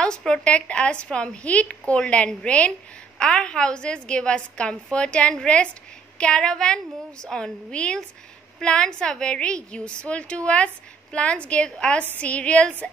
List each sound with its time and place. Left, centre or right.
0.0 s a woman's voice: centre